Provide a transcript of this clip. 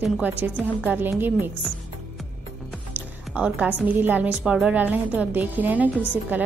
तो इनको अच्छे से हम कर लेंगे मिक्स। और काश्मीरी लाल मिर्च पाउडर डालना है, तो अब देख ही रहे हैं ना कि उससे कलर।